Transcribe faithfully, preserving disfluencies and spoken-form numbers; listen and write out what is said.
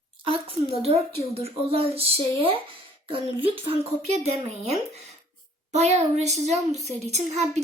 Aklımda dört yıldır olan şeye yani lütfen kopya demeyin. Bayağı uğraşacağım bu seri için. Ha bir